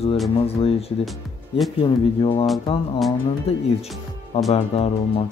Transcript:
İzleyicili yepyeni videolardan anında ilk haberdar olmak.